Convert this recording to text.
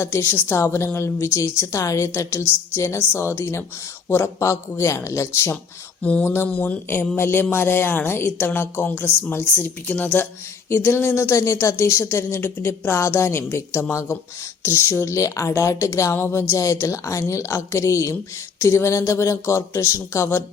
തദ്ദേശ സ്ഥാപനങ്ങളിലും വിജയിച്ച് താഴെത്തട്ടിൽ ജനസ്വാധീനം ഉറപ്പാക്കുകയാണ് ലക്ഷ്യം. 3 മുൻ MLA-മാരെയാണ് ഇത്തവണ കോൺഗ്രസ് മത്സരിപ്പിക്കുന്നത്. ഇതിൽ നിന്ന് തന്നെ തദ്ദേശ തെരഞ്ഞെടുപ്പിന്റെ പ്രാധാന്യം വ്യക്തമാകും. തൃശൂരിലെ അടാട്ട് ഗ്രാമപഞ്ചായത്തിൽ അനിൽ അക്കരയെയും തിരുവനന്തപുരം കോർപ്പറേഷൻ കവർ